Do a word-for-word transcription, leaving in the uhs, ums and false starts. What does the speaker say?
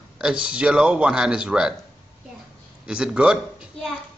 It's yellow, one hand is red. Yeah. Is it good? Yeah.